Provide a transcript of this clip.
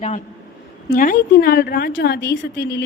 நியாயத்தினால் ராஜா தேசத்தை நிலை.